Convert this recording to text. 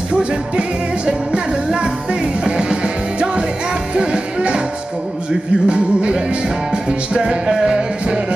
Cruising days and nothing like these. Don't after it flats, 'cause if you rest, stand.